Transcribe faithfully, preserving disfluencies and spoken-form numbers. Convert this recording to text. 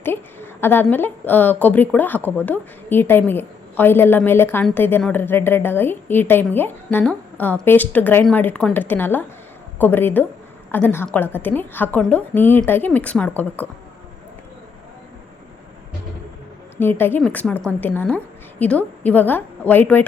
ಅದಾದಮೇಲೆ ಕೊಬ್ಬರಿ ಕೂಡ ಹಾಕ್ಕೋಬೋದು. ಈ ಟೈಮಿಗೆ ಆಯಿಲೆಲ್ಲ ಮೇಲೆ ಕಾಣ್ತಾಯಿದೆ ನೋಡಿರಿ, ರೆಡ್ ರೆಡ್ ಆಗಿ. ಈ ಟೈಮಿಗೆ ನಾನು ಪೇಸ್ಟ್ ಗ್ರೈಂಡ್ ಮಾಡಿ ಇಟ್ಕೊಂಡಿರ್ತೀನಲ್ಲ ಕೊಬ್ಬರಿದು, ಅದನ್ನು ಹಾಕ್ಕೊಳಕತ್ತೀನಿ. ಹಾಕ್ಕೊಂಡು ನೀಟಾಗಿ ಮಿಕ್ಸ್ ಮಾಡ್ಕೋಬೇಕು. ನೀಟಾಗಿ ಮಿಕ್ಸ್ ಮಾಡ್ಕೊತೀನಿ ನಾನು. ಇದು ಇವಾಗ ವೈಟ್ ವೈಟ್.